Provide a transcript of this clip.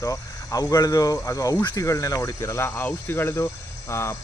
ಅವುಗಳದ್ದು ಅದು ಔಷಧಿಗಳನ್ನೆಲ್ಲ ಹೊಡಿತೀರಲ್ಲ, ಆ ಔಷಧಿಗಳದ್ದು.